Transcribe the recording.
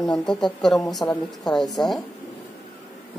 नंतर त्यात गरम मसाला मिक्स करायचा आहे.